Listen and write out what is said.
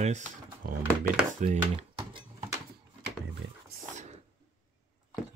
Or maybe it's.